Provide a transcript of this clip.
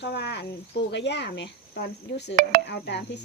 เขาว่าอันปู่กับย่าไหมตอนอยู่เสือเอาตามที่